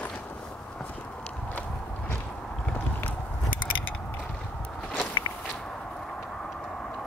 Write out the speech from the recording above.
(no speech)